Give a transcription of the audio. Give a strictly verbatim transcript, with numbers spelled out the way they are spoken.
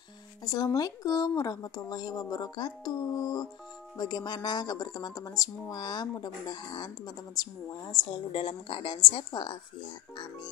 Assalamualaikum warahmatullahi wabarakatuh. Bagaimana kabar teman-teman semua? Mudah-mudahan teman-teman semua selalu dalam keadaan sehat walafiat. Amin.